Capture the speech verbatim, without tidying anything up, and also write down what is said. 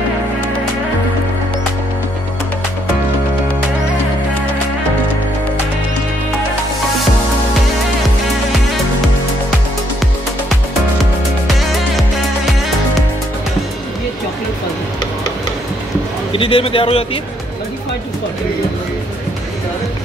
ये chocolate fudge है। कितनी देर में तैयार हो जाती है? Thirty five to forty minutes.